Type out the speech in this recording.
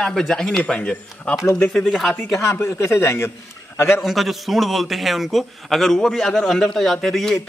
यहाँ पे जा ही नहीं पाएंगे। आप लोग देख सकते हैं कि हाथी कहाँ पे कैसे जाएंगे। अगर उनका जो सूंड बोलते हैं उनको, अगर वो भी अगर अंदर तक जाते हैं तो ये।